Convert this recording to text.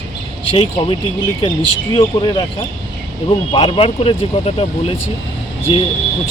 সেই কমিটিগুলিকে নিষ্ক্রিয় করে রাখা এবং বারবার করে যে কথাটা বলেছি যে।